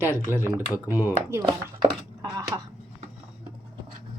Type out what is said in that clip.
இருக்குல்ல ரெண்டு பக்கமும். இரு வரேன். ஆஹா.